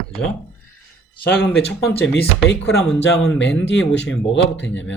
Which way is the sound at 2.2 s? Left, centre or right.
Left.